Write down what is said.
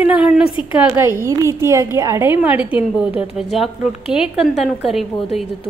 ಹಣ್ಣು ಸಿಕ್ಕಾಗ ಈ ರೀತಿಯಾಗಿ ಅಡೈ ಮಾಡಿ ತಿನ್ಬೋದು ಅಥವಾ Jack fruit cake ಅಂತಲೂ ಕರಿಬೋದು. ಇದು.